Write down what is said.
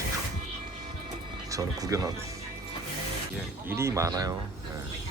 저는 구경하고. 예, 일이 많아요. 예.